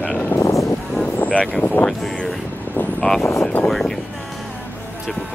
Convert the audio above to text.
Back and forth through your offices working. Typical.